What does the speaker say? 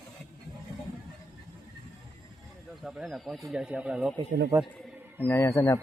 દોસ્તો, આપણે ને પહોંચી ગયા છીએ આપણા લોકેશન ઉપર અને અહીંયા છે ને.